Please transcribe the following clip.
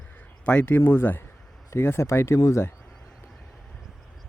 পাইটি মৌজায়, ঠিক আছে, পাইটি মৌজায়।